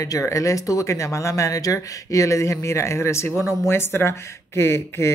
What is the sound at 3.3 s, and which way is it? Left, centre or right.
Speech, centre.